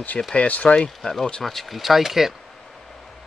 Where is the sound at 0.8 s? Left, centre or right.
Centre.